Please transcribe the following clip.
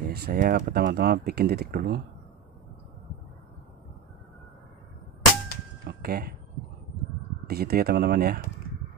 Saya pertama-tama bikin titik dulu. Oke, di situ ya teman-teman ya.